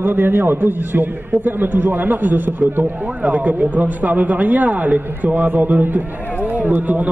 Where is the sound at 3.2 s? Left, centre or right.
Right.